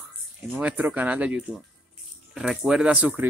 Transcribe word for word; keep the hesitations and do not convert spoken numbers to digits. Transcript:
En nuestro canal de YouTube. Recuerda suscribirte.